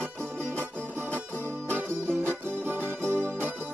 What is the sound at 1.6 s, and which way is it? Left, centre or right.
Music, right.